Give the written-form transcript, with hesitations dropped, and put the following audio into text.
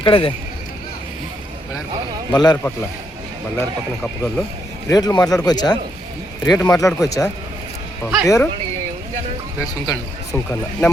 ఎక్కడది? బళ్ళారి పక్కన. బళ్ళారి పక్కన కప్పగల్లు. రేట్లు మాట్లాడుకోవచ్చా? రేటు మాట్లాడుకోవచ్చా? పేరు? సుంకన్న. సుంకన్న.